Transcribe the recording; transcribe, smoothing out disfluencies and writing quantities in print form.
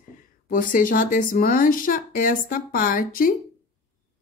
Você já desmancha esta parte.